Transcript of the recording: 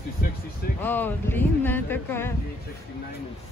О, длинная такая.